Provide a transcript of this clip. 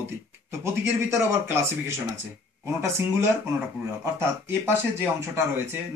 প্রতীক। তো প্রতীকের ভিতরে আবার ক্লাসিফিকেশন আছে, কোনোটা সিঙ্গুলার, কোনোটা প্লুরাল। অর্থাৎ এ পাশে যে অংশটা রয়েছে।